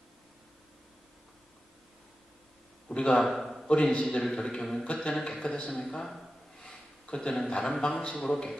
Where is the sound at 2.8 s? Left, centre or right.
Left.